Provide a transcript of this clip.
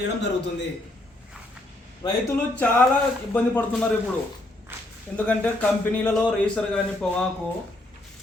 చేయడం జరుగుతుంది. రైతులు చాలా ఇబ్బంది పడుతున్నారు ఇప్పుడు. ఎందుకంటే కంపెనీలలో రిజిస్టర్ కానీ పొగాకు.